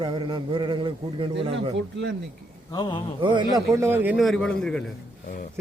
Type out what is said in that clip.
அவரை நான் வேறு இடங்களுக்கு கூட்டிக் கொண்டு போகலாம். பொட்டுல நிக்கி. ஓ, எல்லாம் பொருளை வந்து என்ன மாதிரி வளர்ந்துருக்கேன்.